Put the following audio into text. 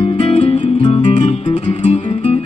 (no speech)